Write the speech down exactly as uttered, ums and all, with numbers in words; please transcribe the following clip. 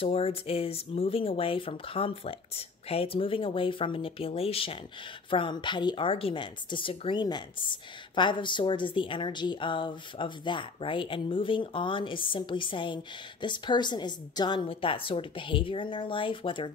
Swords is moving away from conflict. Okay, it's moving away from manipulation, from petty arguments, disagreements. Five of Swords is the energy of, of that, right? And moving on is simply saying this person is done with that sort of behavior in their life, whether